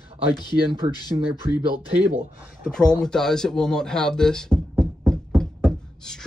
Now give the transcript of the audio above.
IKEA and purchasing their pre-built table. The problem with that is it will not have this.